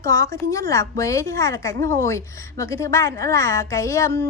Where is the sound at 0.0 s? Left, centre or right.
Centre.